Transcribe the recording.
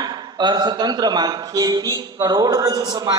અર્થતંત્રમાં ખેતી કરોડરજ્જુ સમાન.